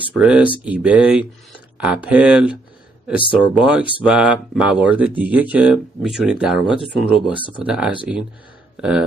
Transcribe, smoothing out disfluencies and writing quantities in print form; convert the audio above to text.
Express، eBay، Apple، Starbucks و موارد دیگه که می‌تونید درآمدتون رو با استفاده از این.